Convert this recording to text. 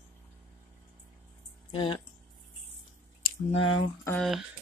Yeah. No.